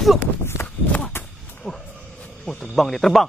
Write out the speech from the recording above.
Terbang dia, terbang.